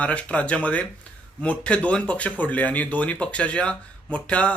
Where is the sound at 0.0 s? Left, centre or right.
Centre.